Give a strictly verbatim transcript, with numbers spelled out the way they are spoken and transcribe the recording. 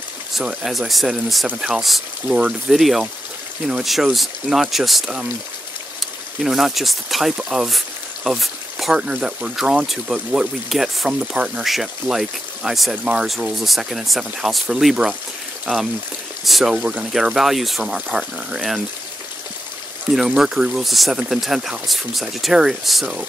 So as I said in the seventh house Lord video, you know, it shows not just, um, you know, not just the type of, of partner that we're drawn to, but what we get from the partnership. Like I said, Mars rules the second and seventh house for Libra. Um, so we're gonna get our values from our partner. And, you know, Mercury rules the seventh and tenth house from Sagittarius. So